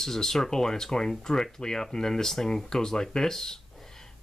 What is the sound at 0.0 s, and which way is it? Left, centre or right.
Speech, centre.